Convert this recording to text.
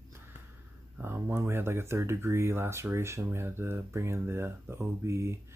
One, we had like a third degree laceration. We had to bring in the OB.